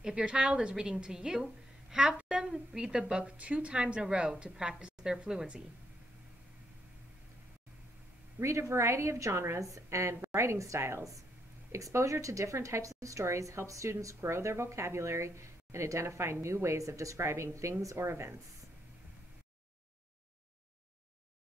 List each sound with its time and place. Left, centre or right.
0.0 s a woman's voice: centre
8.4 s a woman's voice: right
11.7 s a woman's voice: right